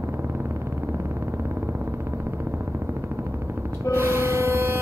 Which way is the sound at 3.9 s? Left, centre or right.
Right.